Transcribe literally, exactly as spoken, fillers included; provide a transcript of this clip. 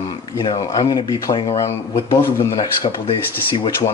You know, I'm gonna be playing around with both of them the next couple of days to see which one.